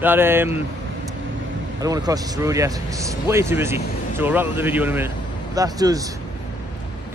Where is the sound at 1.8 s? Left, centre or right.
Centre.